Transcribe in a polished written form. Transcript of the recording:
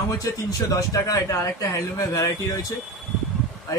দাম হচ্ছে 310 টাকা। এটা আরেকটা হ্যান্ডলুমের ভ্যারাইটি রয়েছে। আর